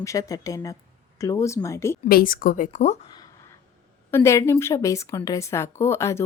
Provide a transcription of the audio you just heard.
ನಿಮಿಷ ತಟ್ಟೆಯನ್ನು ಕ್ಲೋಸ್ ಮಾಡಿ ಬೇಯಿಸ್ಕೋಬೇಕು. ಒಂದೆರಡು ನಿಮಿಷ ಬೇಯಿಸ್ಕೊಂಡ್ರೆ ಸಾಕು. ಅದು.